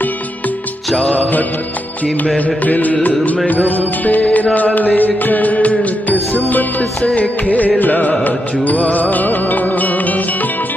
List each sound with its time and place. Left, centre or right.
2.2 s music: left
7.0 s music: left
7.4 s music: left